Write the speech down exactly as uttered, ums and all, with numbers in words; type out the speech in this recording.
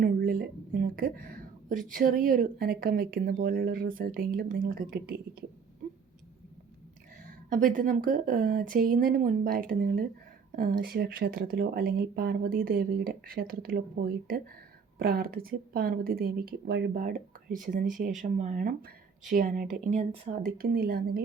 ഉള്ളിൽ നിങ്ങൾക്ക് ഒരു ചെറിയൊരു അനക്കം വയ്ക്കുന്ന പോലുള്ളൊരു റിസൾട്ടെങ്കിലും നിങ്ങൾക്ക് കിട്ടിയിരിക്കും. അപ്പോൾ ഇത് നമുക്ക് ചെയ്യുന്നതിന് മുൻപായിട്ട് നിങ്ങൾ ശിവക്ഷേത്രത്തിലോ അല്ലെങ്കിൽ പാർവതി ദേവിയുടെ ക്ഷേത്രത്തിലോ പോയിട്ട് പ്രാർത്ഥിച്ച് പാർവതി ദേവിക്ക് വഴിപാട് കഴിച്ചതിന് ശേഷം വേണം ചെയ്യാനായിട്ട്. ഇനി അത് സാധിക്കുന്നില്ല എന്നെങ്കിൽ.